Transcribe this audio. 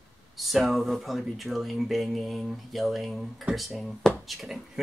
So they'll probably be drilling, banging, yelling, cursing. Just kidding.